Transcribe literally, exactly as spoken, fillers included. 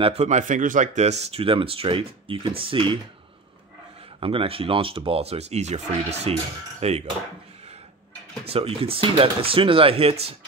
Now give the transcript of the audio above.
I put my fingers like this to demonstrate. You can see, I'm gonna actually launch the ball so it's easier for you to see. There you go. So you can see that as soon as I hit,